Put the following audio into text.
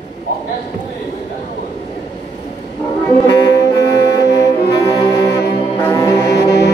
Orquestra comigo, hein? Me ajuda.